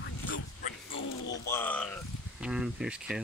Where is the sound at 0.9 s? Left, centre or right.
Left.